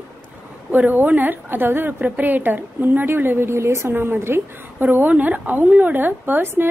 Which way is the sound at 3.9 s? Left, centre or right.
Right.